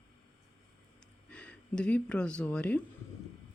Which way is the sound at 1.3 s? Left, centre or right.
Centre.